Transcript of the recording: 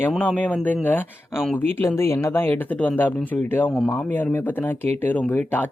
யமுனாமே வந்து இங்கே அவங்க வீட்டிலேருந்து என்ன தான் எடுத்துகிட்டு வந்த அப்படின்னு சொல்லிட்டு அவங்க மாமியாருமே பார்த்தீங்கன்னா கேட்டு ரொம்பவே டார்ச்சர்.